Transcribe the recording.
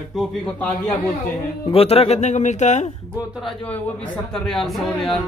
टोपी को तागिया बोलते हैं। गोतरा कितने का मिलता है? गोतरा जो है वो भी 70 रियाल, 100 रियाल।